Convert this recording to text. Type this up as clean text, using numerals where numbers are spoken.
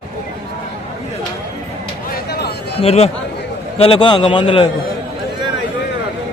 గడువా గలకు అంగ మందులకు.